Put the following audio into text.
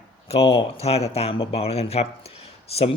ก็ถ้าจะตามเบาๆแล้วกันครับสำ